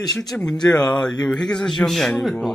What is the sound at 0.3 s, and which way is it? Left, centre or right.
Speech, centre.